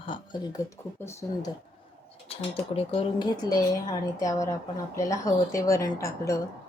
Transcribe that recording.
हा अलगद खूपच सुंदर छान तुकडे करून घेतले आणि त्यावर आपण आपल्याला हवं ते वरण टाकलं.